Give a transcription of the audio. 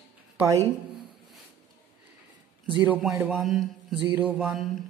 Pi 0.101.